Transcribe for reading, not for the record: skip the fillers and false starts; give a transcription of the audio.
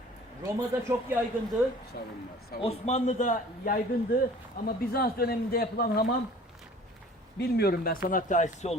Roma'da çok yaygındı. Savunma, savunma. Osmanlı'da yaygındı ama Bizans döneminde yapılan hamam bilmiyorum ben sanat tarihçisi olarak.